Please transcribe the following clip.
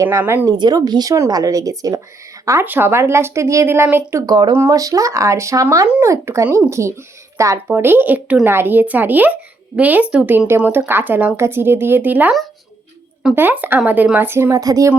না, আমার নিজেরও ভীষণ ভালো লেগেছিলো। আর সবার লাস্টে দিয়ে দিলাম একটু গরম মশলা আর সামান্য একটুখানি ঘি। তারপরেই একটু নাড়িয়ে চাড়িয়ে বেশ 2-3টে মতো কাঁচা লঙ্কা চিড়ে দিয়ে দিলাম। ব্যাস, আমাদের মাছের মাথা দিয়ে।